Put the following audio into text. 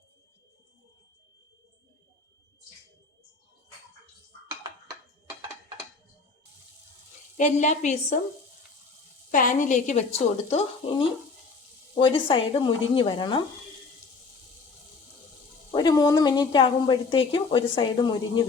എല്ലാ പീസും പാനിലേക്ക് വെച്ച് കൊടുത്തു. ഇനി ഒരു സൈഡ് മുരിഞ്ഞ് വരണം. ഒരു 3 മിനിറ്റ് ആകുമ്പോഴത്തേക്കും ഒരു സൈഡ് മുരിഞ്ഞ്.